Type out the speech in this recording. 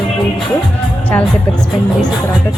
ఊగుతూ చాలాసేపు అయితే స్పెండ్ చేసి తర్వాత.